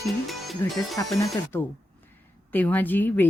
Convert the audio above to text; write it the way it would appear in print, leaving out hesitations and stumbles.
घटस्थापना करतो तेव्हा जी.